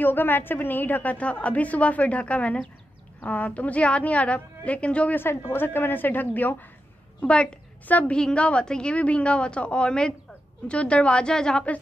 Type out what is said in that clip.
Yoga mat से भी नहीं ढका था, अभी सुबह फिर ढका मैंने। हाँ, तो मुझे याद नहीं आ रहा, लेकिन जो भी हो सकता है मैंने इसे ढक दिया हूँ। बट सब भींगा हुआ था, ये भी भींगा हुआ था। और मैं जो दरवाज़ा है जहाँ पे।